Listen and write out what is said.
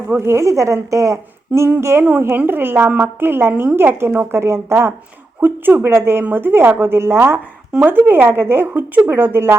ಹೇಳಿದರಂತೆ, ನಿಂಗೇನು ಹೆಂಡ್ರಿಲ್ಲ ಮಕ್ಕಳಿಲ್ಲ, ನಿಂಗ್ಯಾಕೆ ನೌಕರಿ ಅಂತ. ಹುಚ್ಚು ಬಿಡದೆ ಮದುವೆ ಆಗೋದಿಲ್ಲ, ಮದುವೆಯಾಗದೆ ಹುಚ್ಚು ಬಿಡೋದಿಲ್ಲ.